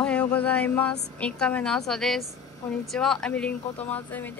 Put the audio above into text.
おはようございます。3日目の朝です。こんにちは、あみりんこと松海。